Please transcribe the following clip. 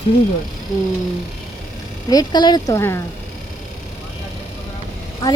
Red কালারের তো, হ্যাঁ। আর।